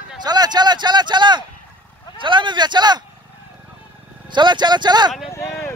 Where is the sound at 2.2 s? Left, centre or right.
Right.